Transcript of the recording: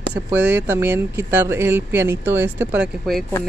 Se puede también quitar el pianito este para que juegue con